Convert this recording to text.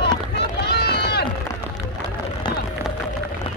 Come on!